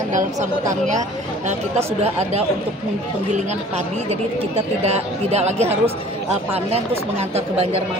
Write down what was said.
Dalam sambutannya kita sudah ada untuk penggilingan padi, jadi kita tidak lagi harus panen terus mengantar ke Banjarmasin.